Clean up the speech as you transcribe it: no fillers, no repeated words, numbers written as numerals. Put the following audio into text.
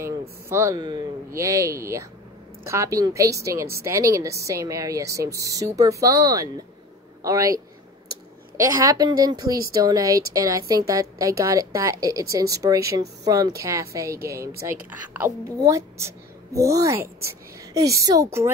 Fun, yay. Copying, pasting, and standing in the same area seems super fun. Alright. It happened in Please Donate, and I think that I got it, that it's inspiration from Cafe Games. Like, what? What? It's so great.